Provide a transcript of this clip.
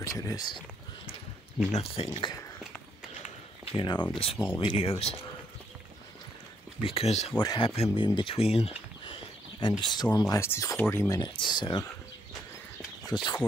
To this, nothing, you know, the small videos, because what happened in between, and the storm lasted 40 minutes, so it was 4.